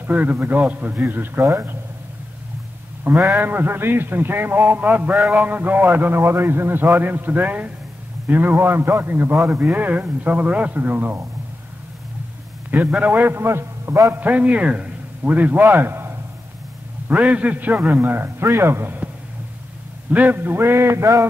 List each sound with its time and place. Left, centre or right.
0.0 s a man's voice: right
3.3 s a man's voice: right
13.0 s a man's voice: right
13.5 s a man's voice: right
14.1 s a man's voice: right
17.1 s a man's voice: right
20.1 s a man's voice: right